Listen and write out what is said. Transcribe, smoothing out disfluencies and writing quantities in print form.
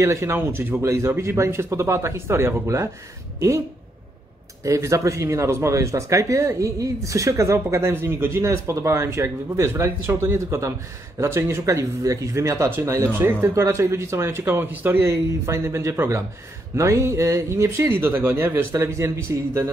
Wiele się nauczyć w ogóle i zrobić i im się spodobała ta historia w ogóle. I zaprosili mnie na rozmowę już na Skype'ie i co się okazało, pogadałem z nimi godzinę, spodobała im się jakby, bo wiesz, w reality show to nie tylko tam, raczej nie szukali jakichś wymiataczy najlepszych, tylko raczej ludzi, co mają ciekawą historię i fajny będzie program. No i mnie przyjęli do tego, nie, wiesz, telewizji NBC, ten.